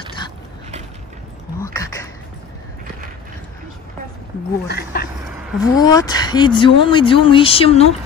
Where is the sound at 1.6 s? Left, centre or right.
Centre.